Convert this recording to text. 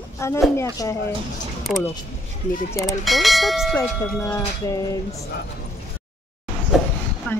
अनन्या का है। फॉलो मेरे चैनल को सब्सक्राइब करना फ्रेंड्स।